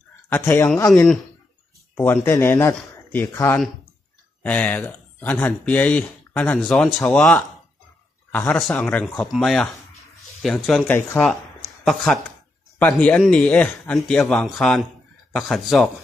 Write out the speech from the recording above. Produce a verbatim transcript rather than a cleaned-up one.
A thei ang angin puan te nena ti khan eh an han piai an han zawn chho a, a harsa ang reng khawp mai a. Tiang chuan kai kha pakhat pahnih an ni e an tih avang khan pakhat zawk.